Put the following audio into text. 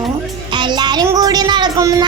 എല്ലാരും കൂടി നടക്കുമ്പോൾ.